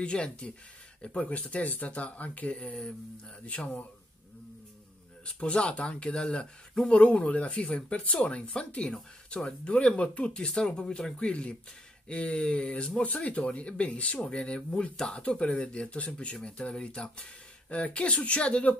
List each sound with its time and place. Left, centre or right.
0.0 s speech: left
1.2 s speech: left
3.4 s speech: left
5.2 s speech: left